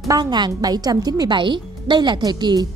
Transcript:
3797. Đây là thời kỳ.